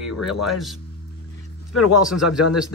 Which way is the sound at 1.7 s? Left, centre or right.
Left.